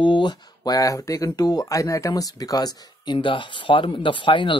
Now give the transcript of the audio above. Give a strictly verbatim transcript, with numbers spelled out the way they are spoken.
Why I have taken two iron atoms? Because in the form, in the final.